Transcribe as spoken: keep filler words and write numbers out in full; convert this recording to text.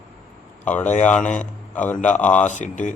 അവിടെയാണ് അവരുടെ ആസിഡ്.